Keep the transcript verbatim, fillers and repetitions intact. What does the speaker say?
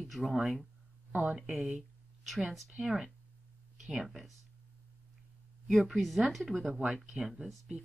Drawing on a transparent canvas. You're presented with a white canvas.